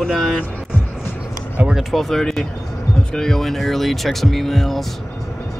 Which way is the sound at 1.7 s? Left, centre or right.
Centre.